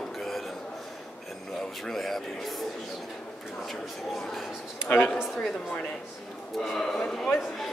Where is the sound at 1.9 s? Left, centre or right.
Centre.